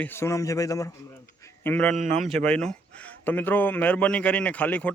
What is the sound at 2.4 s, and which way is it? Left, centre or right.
Speech, centre.